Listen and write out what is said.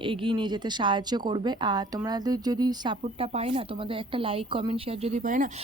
এগিয়ে নিয়ে যেতে সাহায্য করবে। আর তোমাদের যদি সাপোর্টটা পাই না, তোমাদের একটা like comment share যদি পাই না।